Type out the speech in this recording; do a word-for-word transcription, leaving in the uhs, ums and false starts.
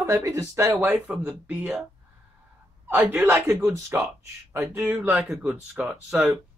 Maybe to stay away from the beer. I do like a good scotch. I do like a good scotch. So.